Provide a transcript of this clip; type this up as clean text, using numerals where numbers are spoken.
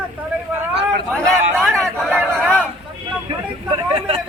தலைவரா? மகத்தான தலைவரா? சட்டம் படைத்த.